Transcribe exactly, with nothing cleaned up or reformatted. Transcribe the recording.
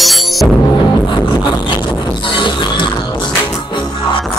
(no speech)